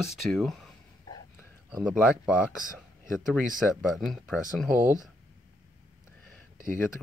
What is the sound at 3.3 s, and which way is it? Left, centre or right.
Speech, centre.